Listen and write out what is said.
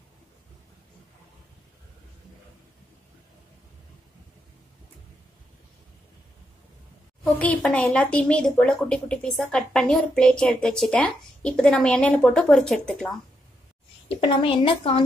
Okay, இப்போ நான் எல்லாத்தையுமே இது போல் குட்டி குட்டி பீஸாக கட் பண்ணி ஒரு பிளேட்டில் எடுத்து வச்சுட்டேன். இப்போ இதை நம்ம எண்ணெயில் போட்டு பொரிச்சு எடுத்துக்கலாம். இப்போ நம்ம எண்ணெய் காஞ்ச